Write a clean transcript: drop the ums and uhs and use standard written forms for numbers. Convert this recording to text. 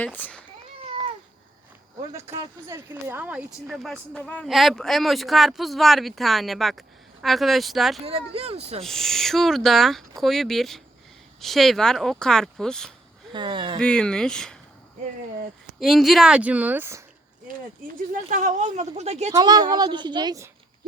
Evet. Orada karpuz erkili ama içinde başında var mı? Emoş karpuz var bir tane bak. Arkadaşlar Görebiliyor musun? şurada koyu bir şey var. O karpuz He. büyümüş. Evet. İncir ağacımız. Evet. İncirler daha olmadı. Burada geç oluyor Hala hala arkadaşlar. düşecek.